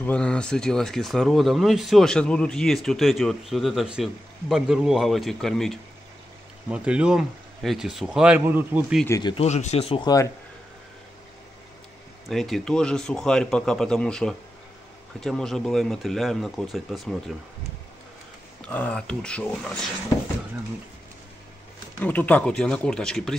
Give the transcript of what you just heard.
Чтобы она насытилась кислородом. Ну и все, сейчас будут есть вот эти вот, вот это все бандерлогов этих кормить мотылем. Эти сухарь будут лупить, эти тоже все сухарь. Эти тоже сухарь пока, потому что... Хотя можно было и мотыля им накоцать, посмотрим. А тут что у нас сейчас надо заглянуть. Вот так вот я на корточки присел.